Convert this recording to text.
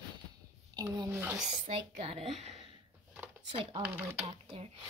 And then you just like gotta, it's like all the way back there.